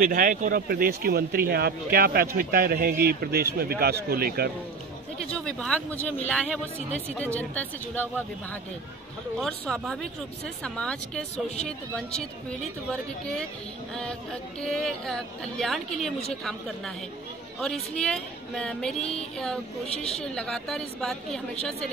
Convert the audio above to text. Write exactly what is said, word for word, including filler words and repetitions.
विधायक और अब प्रदेश की मंत्री हैं आप, क्या प्राथमिकताएं रहेंगी प्रदेश में विकास को लेकर? देखिए, जो विभाग मुझे मिला है वो सीधे सीधे जनता से जुड़ा हुआ विभाग है और स्वाभाविक रूप से समाज के शोषित, वंचित, पीड़ित वर्ग के के कल्याण के लिए मुझे काम करना है और इसलिए मेरी कोशिश लगातार इस बात की हमेशा से।